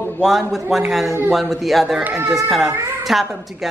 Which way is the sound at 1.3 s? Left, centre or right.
Centre.